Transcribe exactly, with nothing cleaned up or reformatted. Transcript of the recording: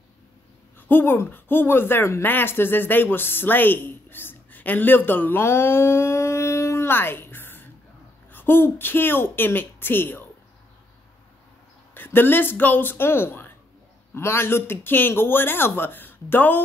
Who were, who were their masters as they were slaves and lived a long life? Who killed Emmett Till? The list goes on. Martin Luther King or whatever. Those